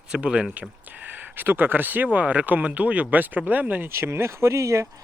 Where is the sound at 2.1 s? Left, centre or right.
Right.